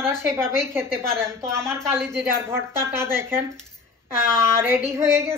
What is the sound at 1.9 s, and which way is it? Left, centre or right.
A woman's voice, centre.